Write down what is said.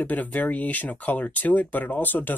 A bit of variation of color to it, but it also does